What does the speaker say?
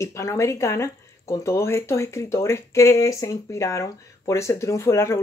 Hispanoamericana, con todos estos escritores que se inspiraron por ese triunfo de la Revolución.